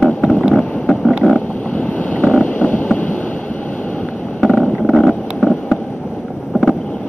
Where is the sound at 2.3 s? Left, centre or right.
Left.